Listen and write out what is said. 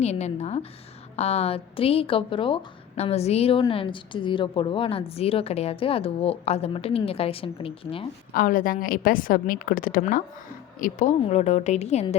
என்னென்னா, 3க்கு அப்புறம் நம்ம 0ன்னு நினச்சிட்டு 0 போடுவோம். ஆனால் அது 0 கிடையாது, அது ஓ. அதை மட்டும் நீங்கள் கரெக்ஷன் பண்ணிக்கோங்க. அவ்வளோதாங்க. இப்போ சப்மிட் கொடுத்துட்டோம்னா இப்போது உங்களோட ஓட்டர் ஐடி எந்த